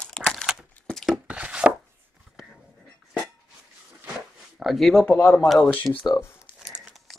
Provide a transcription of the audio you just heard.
I gave up a lot of my LSU stuff.